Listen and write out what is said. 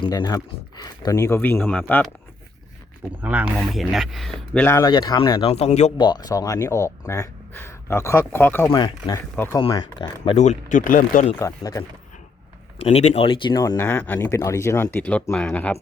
เลยนะครับ ตัวนี้ก็วิ่งเข้ามาปั๊บ ปุ่มข้างล่างมองไม่เห็นนะ เวลาเราจะทำเนี่ยต้องยกเบาะสองอันนี้ออกนะ เคาะเข้ามานะพอเข้ามามาดูจุดเริ่มต้นก่อนแล้วกัน อันนี้เป็น original นะ อันนี้เป็น original ติดรถมานะครับ